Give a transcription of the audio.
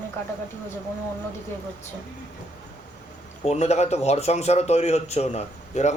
কাটাকাটি হয়ে যাবে, উনি অন্যদিকে এগোচ্ছে। অন্য জায়গায় তো ঘর সংসারও তৈরি হচ্ছে ওনার, এরকম।